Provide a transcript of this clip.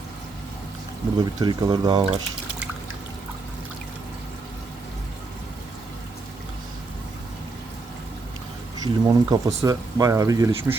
Burada bir tricolor daha var. Şu limonun kafası bayağı bir gelişmiş.